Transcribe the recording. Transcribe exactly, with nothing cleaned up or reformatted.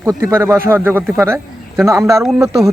করতে পারে বা সাহায্য করতে পারে, যেন আমরা আর উন্নত।